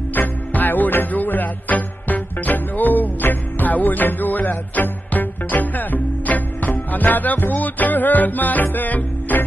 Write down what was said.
I wouldn't do that. No, I wouldn't do that. I'm not a fool to hurt myself.